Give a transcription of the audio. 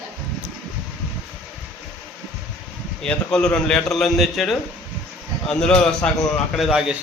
ఈతకొల్లు 2 లీటర్లు తెచ్చాడు, అందులో సగం అక్కడే తాగేసి.